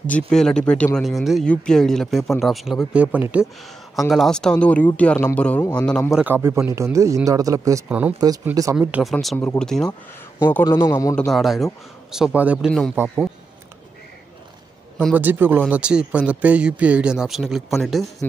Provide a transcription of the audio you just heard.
GPay இல்லாட்டி பேடிஎம்மில் நீங்கள் வந்து யூபிஐ ஐடியில் பே பண்ணுற ஆப்ஷனில் போய் பே பண்ணிவிட்டு அங்கே லாஸ்ட்டாக வந்து ஒரு யூடிஆர் நம்பர் வரும். அந்த நம்பரை காப்பி பண்ணிவிட்டு வந்து இந்த இடத்துல பேஸ்ட் பண்ணணும். பேஸ்ட் பண்ணிவிட்டு submit reference number கொடுத்தீங்கன்னா உங்கள் அக்கௌண்ட்டில் வந்து உங்கள் அமௌண்ட் வந்து ஆட் ஆகிடும். ஸோ இப்போ அதை எப்படின்னு நம்ம பார்ப்போம். நம்ம ஜிபேக்குள்ளே வந்தாச்சு. இப்போ இந்த பே யூபிஐ ஐடி அந்த ஆப்ஷனை கிளிக் பண்ணிவிட்டு இந்த